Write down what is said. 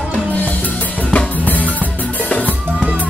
(no speech)